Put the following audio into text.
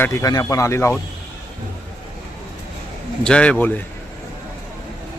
या ठिकाणी आपण आलेलो आहोत. जय भोले.